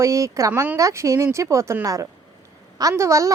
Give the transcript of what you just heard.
క్రమంగా క్షీణించిపోతున్నారు. అందువల్ల.